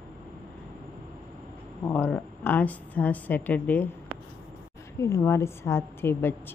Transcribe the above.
और आज था सैटरडे। फिर हमारे साथ थे बच्चे।